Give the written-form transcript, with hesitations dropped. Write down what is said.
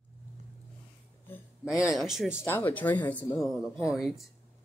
Man, I should have stopped at train heights in the middle of the point.